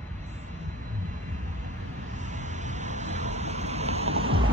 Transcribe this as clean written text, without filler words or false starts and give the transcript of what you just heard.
(no speech)